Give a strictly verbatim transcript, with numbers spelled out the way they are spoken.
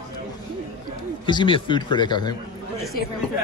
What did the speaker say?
He's gonna be a food critic, I think.